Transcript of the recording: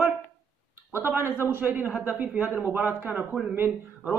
وطبعا أعزائي المشاهدين الهدافين في هذه المباراة كان كل من.